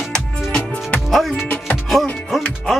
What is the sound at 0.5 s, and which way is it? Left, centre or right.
Music, left.